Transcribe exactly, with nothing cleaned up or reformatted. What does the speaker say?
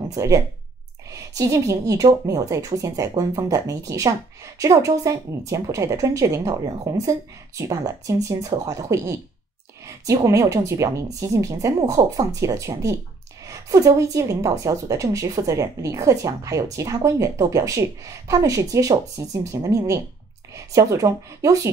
责任。习近平一周没有再出现在官方的媒体上，直到周三与柬埔寨的专制领导人洪森举办了精心策划的会议。几乎没有证据表明习近平在幕后放弃了权力。负责危机领导小组的正式负责人李克强还有其他官员都表示，他们是接受习近平的命令。小组中有许。